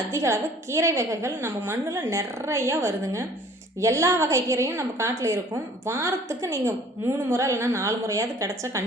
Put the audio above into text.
அதிக அளவு கீரை வகைகள் நம்ம மண்ணில் நிறையா வருதுங்க. எல்லா வகை கீரையும் நம்ம காட்டில் இருக்கும். வாரத்துக்கு நீங்கள் 3 முறை இல்லைன்னா 4 முறையாவது கிடச்சா.